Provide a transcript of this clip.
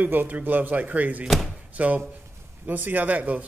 Go through gloves like crazy. So we'll see how that goes.